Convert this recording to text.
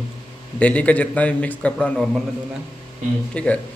Daily का जितना भी मिक्स कपड़ा नॉर्मल में धोना है, ठीक है।